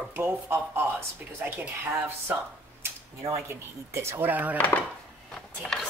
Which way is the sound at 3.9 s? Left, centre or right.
Right.